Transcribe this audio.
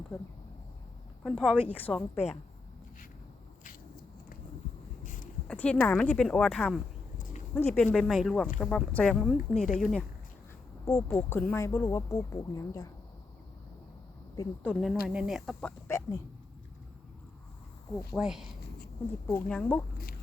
เพิ่นเพาะไว้อีกสองแปลง อาทิตย์หน้ามันจะเป็น autumn มันจะเป็นใบไม้ร่วงแต่ว่าแสดงว่ามันนี่ได้อยู่เนี่ย ปูปลูกขึ้นใหม่บ่รู้ว่าปูปลูกหยังจ้ะ เป็นต้นน้อยๆแน่ๆตะปะแปะนี่ ปลูกไว้ มันสิปลูกหยังบุ